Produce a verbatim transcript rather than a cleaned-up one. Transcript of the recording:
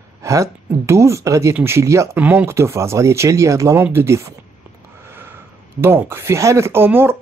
هاد douze غادي تمشي ليا manque de phase، غادي تشعل ليا هاد la lampe de défaut. Donc في حاله الأمور.